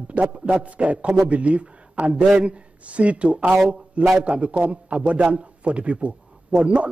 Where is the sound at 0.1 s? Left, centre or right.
Right.